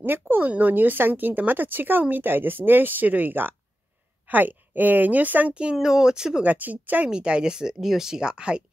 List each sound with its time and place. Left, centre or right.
0.0 s speech: right
5.5 s speech: right
6.4 s speech: right
7.1 s speech: centre